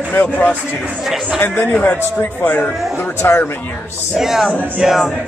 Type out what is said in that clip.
Male Prostitute. And then you had Street Fighter, The Retirement Years. Yeah.